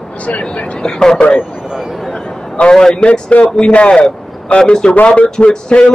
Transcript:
All right. All right, next up we have Mr. Robert Twiggs Taylor.